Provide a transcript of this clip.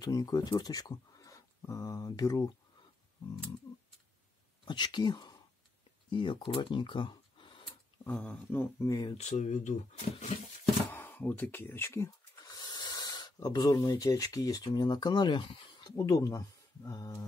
Тоненькую отверточку, беру очки и аккуратненько, ну, имеются в виду вот такие очки. Обзор на эти очки есть у меня на канале. Удобно.